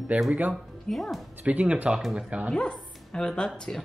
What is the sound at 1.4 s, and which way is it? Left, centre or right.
Speech, right.